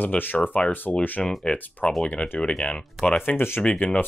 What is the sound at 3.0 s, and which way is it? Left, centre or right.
Speech, left.